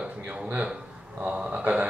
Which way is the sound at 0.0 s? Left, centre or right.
Right.